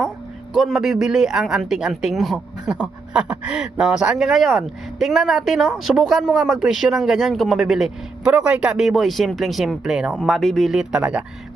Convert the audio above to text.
Kung mabibili ang anting-anting mo. No? No, saan ka ngayon? Tingnan natin, no? Subukan mo nga magpresyo ng ganyan kung mabibili. Pero kay Ka Biboy, simpleng-simple, no? Mabibili talaga.